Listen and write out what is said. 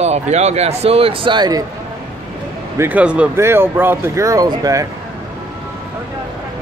Off. Y'all got so excited because Lavelle brought the girls back.